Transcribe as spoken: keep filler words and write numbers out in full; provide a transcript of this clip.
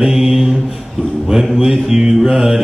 Who went with you riding?